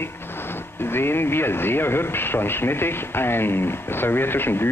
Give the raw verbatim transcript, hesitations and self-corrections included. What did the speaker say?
Sehen wir sehr hübsch und schnittig einen sowjetischen.